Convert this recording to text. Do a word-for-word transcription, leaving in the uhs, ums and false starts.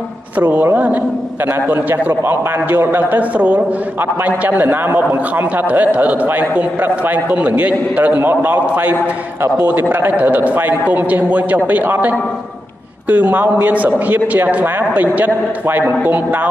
ស្រួលណា។ កណាគុណចាស់គ្រប់អង្គបានយល់ដឹងទៅស្រួល អត់បាញ់ចាំនរណាមកបង្ខំថាត្រូវត្រូវទៅថ្វាយគុំព្រឹក ថ្វាយគុំល្ងាច ត្រូវទៅមកដល់ថ្វាយពោធិព្រឹកឯង ត្រូវទៅថ្វាយគុំចេះមួយចុះពីរ អត់ទេ។ គឺមកមានសភាពជ្រះថ្លាពេញចិត្តថ្វាយបង្គំ។ ដោ